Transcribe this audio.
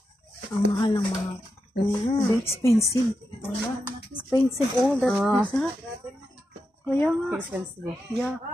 Ang mahal ng mga very expensive. Wala. Expensive all that. Ah. Huh? Kaya nga. Expensive. Yeah.